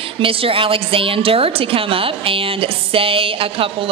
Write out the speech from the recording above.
Mr. Alexander to come up and say a couple